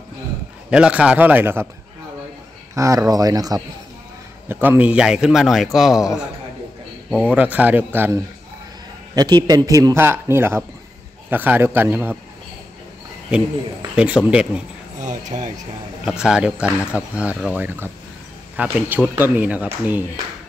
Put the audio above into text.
แล้วราคาเท่าไหร่เหรอครับ 500 500นะครับ แล้วก็มีใหญ่ขึ้นมาหน่อยก็ ราคาเดียวกัน โอ้ราคาเดียวกัน และที่เป็นพิมพ์พระนี่เหรอครับ ราคาเดียวกันใช่ไหมครับ เป็นสมเด็จนี่ ใช่ใช่ ราคาเดียวกันนะครับ500นะครับ ถ้าเป็นชุดก็มีนะครับ นี่